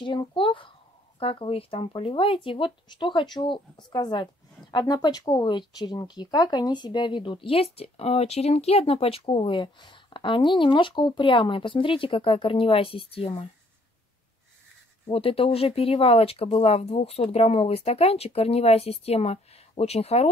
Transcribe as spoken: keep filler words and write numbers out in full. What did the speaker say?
Черенков, как вы их там поливаете. И вот что хочу сказать. Однопочковые черенки, как они себя ведут. Есть э, черенки однопочковые, они немножко упрямые. Посмотрите, какая корневая система. Вот это уже перевалочка была в двухсотграммовый стаканчик. Корневая система очень хорошая.